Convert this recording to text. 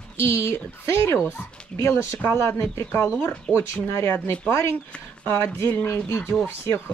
И Цериус, бело-шоколадный триколор, очень нарядный парень. Отдельные видео всех.